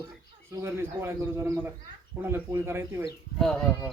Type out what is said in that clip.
सुगरणीच पोळ्या करू जरा मला कोणाला पोळी करायची बाई. हा हा हा.